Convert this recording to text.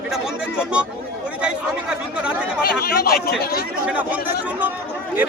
এটা বন্ধের জন্য, পরিযায়ী শ্রমিকরা বিভিন্ন রাজ্যে যেভাবে আক্রান্ত হচ্ছে সেটা বন্ধের জন্য।